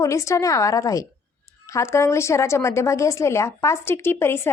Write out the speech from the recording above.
Police Thane आवारात आहे. हातकणंगले शहराच्या मध्यभागी असलेल्या पाच तिकटी परिसरात.